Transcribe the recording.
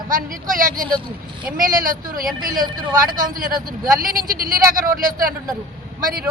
1 week accident వస్తుంది. ఎమ్మెల్యేలు వస్తారు, ఎంపీలు వస్తారు, వార్డు కౌన్సిలర్ వస్తారు, గల్లీ నుంచి ఢిల్లీ దాకా రోడ్లు వేస్తారు అంటున్నారు. మరి.